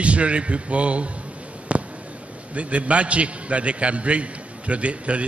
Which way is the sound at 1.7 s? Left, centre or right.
Right.